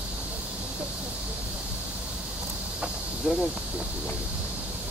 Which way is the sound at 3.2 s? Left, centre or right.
Centre.